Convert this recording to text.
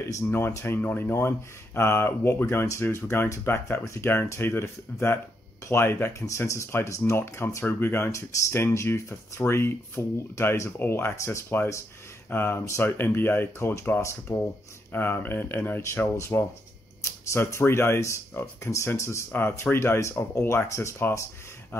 Is $19.99. What we're going to do is we're going to back that with the guarantee that if that play, that consensus play does not come through, we're going to extend you for 3 full days of all access plays. So NBA, college basketball, and NHL as well. So 3 days of consensus, 3 days of all access pass.